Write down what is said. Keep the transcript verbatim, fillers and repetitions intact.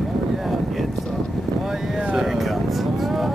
Uh, it's uh, Oh yeah. There he comes.